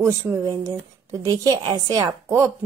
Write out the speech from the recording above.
ऊष्म व्यंजन। तो देखिए ऐसे आपको।